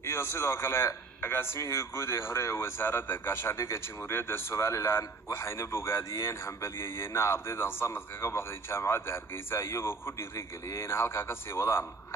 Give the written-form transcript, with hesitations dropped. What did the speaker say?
Iyo sidoo kale agaasimihii guud ee hore ee wasaaradda gaashaandhigga Jamhuuriyadda Somaliland. Waxayna bogaadiyeen, hambaliyeyeena ardaydan sanadka ka baxday Jaamacadda Hargeysa, iyagoo ku dhiirigeliyay inay halkaa kasii wadaan.